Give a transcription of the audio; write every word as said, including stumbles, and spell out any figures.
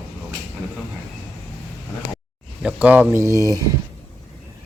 ลงอันนั้นไม่ต้องถ่าย อันนั้นของ แล้วก็มี